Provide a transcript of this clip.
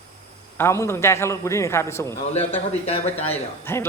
เอามึงต้องจ่ายค่ารถกูดินี่ ค่าไปส่ง เอาแล้วแต่เขาสิจ่ายบ่จ่ายแล้ว ให้